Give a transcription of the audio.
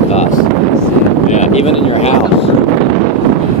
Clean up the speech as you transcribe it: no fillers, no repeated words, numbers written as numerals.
Us. Yeah, even in your house.